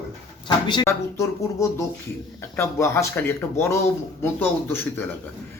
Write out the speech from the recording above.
26শে উত্তর পূর্ব দক্ষিণ একটা হাঁসখালি একটা বড় মতুয়া অধ্যুষিত এলাকা।